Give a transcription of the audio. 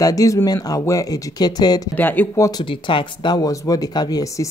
That these women are well educated, they are equal to the task. That was what the Kabiyesi